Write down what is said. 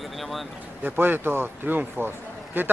Que teníamos adentro. Después de estos triunfos, ¿qué